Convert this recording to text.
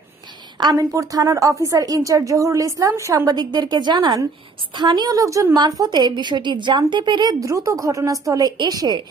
আমিনপুর থানার officer in charge Zahurul Islam সাংবাদিকদেরকে জানান, স্থানীয় লোকজন মারফতে বিষয়টি জানতে পেরে দ্রুত ঘটনাস্থলে এসে